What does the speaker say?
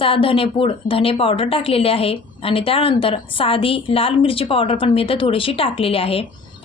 धनेपूड, धने पावडर टाकलेले आहे आणि त्यानंतर साधी लाल मिरची पावडर पण मी इथं थोडीशी टाकलेली आहे.